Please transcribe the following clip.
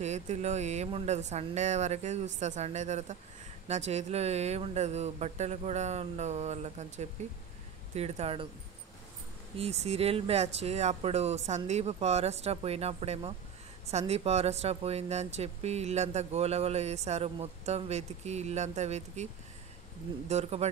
చేతిలో ఏముండదు. సండే వరకే చూస్తా, సండే తర్వాత నా చేతిలో ఏముండదు, బట్టలు కూడా ఉండవు వాళ్ళకని చెప్పి తిడతాడు. ఈ సీరియల్ బ్యాచ్ అప్పుడు Sandeep power star పోయినప్పుడేమో Sandeep power star పోయిందని చెప్పి ఇల్లంతా గోలగోల చేశారు. మొత్తం వెతికి ఇల్లంతా వెతికి దొరకబ.